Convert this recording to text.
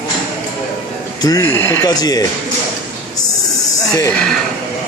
둘, 끝까지 해. 셋.